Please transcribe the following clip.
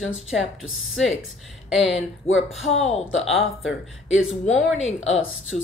Chapter 6, and where Paul, the author, is warning us to